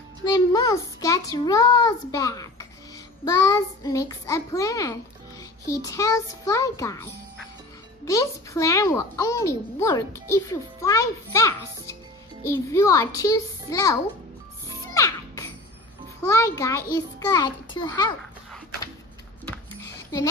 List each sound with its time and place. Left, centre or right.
0.2 s a child's voice: centre
15.0 s music: centre
16.3 s a child's voice: centre